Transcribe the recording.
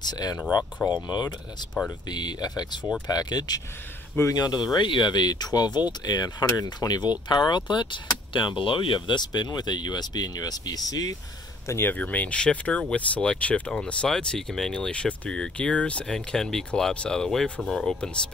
And rock crawl mode as part of the FX4 package. Moving on to the right, you have a 12 volt and 120 volt power outlet. Down below, you have this bin with a USB and USB-C. Then you have your main shifter with select shift on the side, so you can manually shift through your gears and can be collapsed out of the way for more open space.